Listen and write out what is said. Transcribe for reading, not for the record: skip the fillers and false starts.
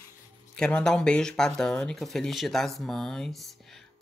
Quero mandar um beijo pra Dânica, feliz Dia das Mães.